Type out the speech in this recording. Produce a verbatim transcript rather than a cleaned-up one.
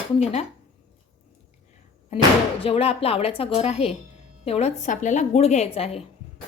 टाकून घेणार आणि जेवढा आपला आवळ्याचा गर आहे तेवढंच आपल्याला गूळ घ्यायचा आहे.